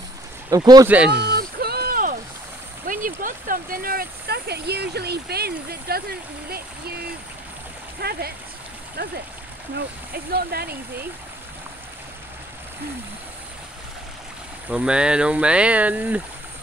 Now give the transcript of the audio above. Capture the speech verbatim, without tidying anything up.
Of course it is. Oh, of course. When you've got something or it's stuck, it usually bends. It doesn't let you have it, does it? Nope. It's not that easy. Oh man, oh man.